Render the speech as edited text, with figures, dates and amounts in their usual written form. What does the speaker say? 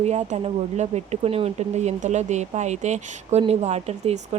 తన ఒడిలో పెట్టుకుని ఉంటుంది. ఇంతలో దీప అయితే కొన్ని వాటర్ తీసుకొని.